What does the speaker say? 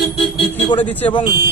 বিক্রি করে দিচ্ছে এবং।